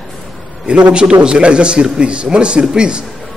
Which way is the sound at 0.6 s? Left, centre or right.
Right.